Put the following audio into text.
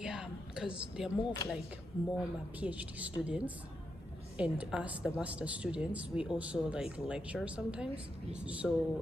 Yeah, because they're more of like more my PhD students, and us, the master students, we also like lecture sometimes. So.